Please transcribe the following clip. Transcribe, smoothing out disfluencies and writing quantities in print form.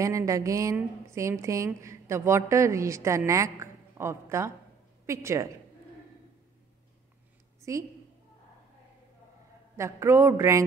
Again and again, same thing, the water reached the neck of the pitcher. See, the crow drank.